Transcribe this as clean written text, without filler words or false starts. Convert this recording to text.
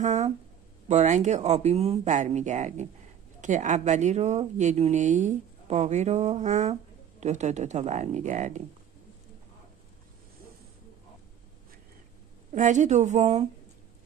هم با رنگ آبیمون برمیگردیم که اولی رو یه دونه ای، باقی رو هم دوتا دوتا برمیگردیم. رج دوم.